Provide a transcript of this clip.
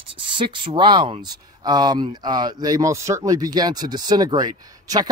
6 rounds, they most certainly began to disintegrate. Check